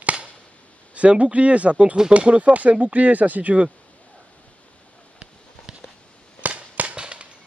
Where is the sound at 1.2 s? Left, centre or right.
Right.